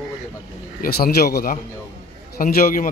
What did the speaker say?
ಸಂಜೆ ಹೋಗೋದಾ? ಸಂಜೆ ಹೋಗಿ.